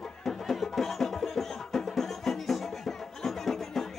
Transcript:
Ala ka kɔnɔ diya, Ala ka ni si bɛn, Ala ka ni kɛnɛya bɛn.